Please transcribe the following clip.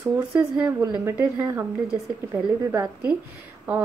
Sources हैं वो limited हैं, हमने जैसे कि पहले भी बात की। और।